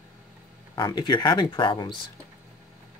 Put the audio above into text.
If you're having problems